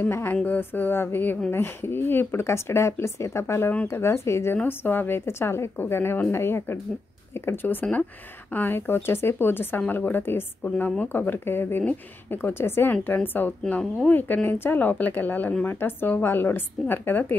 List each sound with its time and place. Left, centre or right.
0.0 s a woman's voice: left
4.6 s a woman's voice: left